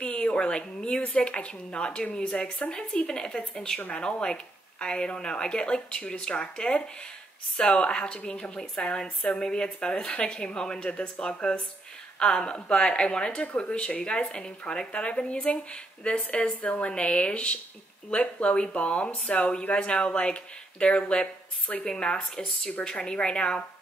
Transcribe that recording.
or like music. I cannot do music. Sometimes even if it's instrumental, like I don't know, I get like too distracted. So I have to be in complete silence. So maybe it's better that I came home and did this blog post. But I wanted to quickly show you guys a new product that I've been using. This is the Laneige Lip Glowy Balm. So you guys know like their lip sleeping mask is super trendy right now.